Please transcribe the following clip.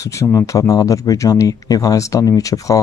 Ընթանա Ադրբեջանի եւ Հայաստանի միջեւ։